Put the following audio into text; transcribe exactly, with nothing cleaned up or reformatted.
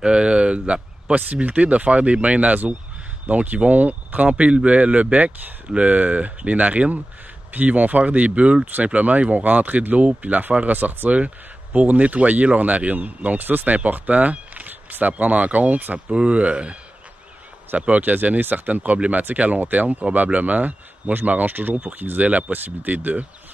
Euh, la possibilité de faire des bains nasaux. Donc, ils vont tremper le, le bec, le, les narines, puis ils vont faire des bulles, tout simplement. Ils vont rentrer de l'eau, puis la faire ressortir pour nettoyer leurs narines. Donc ça, c'est important. C'est à prendre en compte. Ça peut, euh, ça peut occasionner certaines problématiques à long terme, probablement. Moi, je m'arrange toujours pour qu'ils aient la possibilité de.